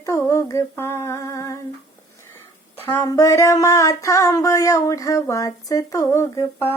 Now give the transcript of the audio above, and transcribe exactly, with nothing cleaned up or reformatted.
ग पान. थांब रमा थांब, एवढं वाचतो ग.